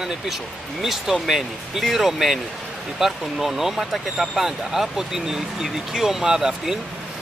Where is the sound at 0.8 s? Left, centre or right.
Centre.